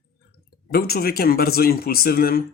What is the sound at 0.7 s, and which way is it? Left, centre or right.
Speech, left.